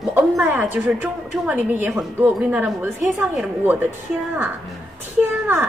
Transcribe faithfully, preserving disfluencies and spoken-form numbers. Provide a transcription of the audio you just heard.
뭐 엄마야，就是中中文里面也很多， 우리나라 뭐 세상에 我的天啊，天啊。